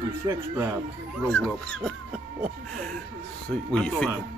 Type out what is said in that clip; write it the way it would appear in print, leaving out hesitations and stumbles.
Your sex drive roll up. See, well, you